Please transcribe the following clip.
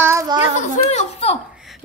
이랬어도 소용이 없어.